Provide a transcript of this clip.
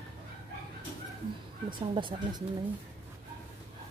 Basang-basa na sila.